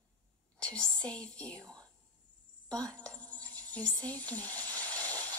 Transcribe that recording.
To save you. But you saved me.